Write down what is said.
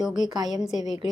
दोघे कायमचे वेगळे.